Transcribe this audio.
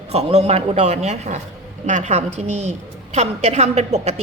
ของโรงพยาบาลอุดรเนี่ยค่ะ มาทำที่นี่ทำแกทำเป็นปกติ